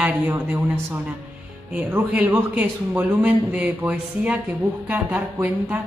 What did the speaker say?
De una zona. Ruge el Bosque es un volumen de poesía que busca dar cuenta.